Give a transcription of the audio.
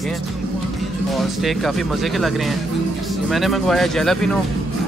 और स्टेक काफ़ी मज़े के लग रहे हैं। ये मैंने मंगवाया जलापिनो।